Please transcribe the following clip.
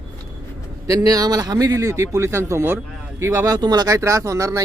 त्यांनी आम्हाला हमी दिली होती पोलिसांसमोर की बाबा, तुम्हाला काही त्रास होणार नाही.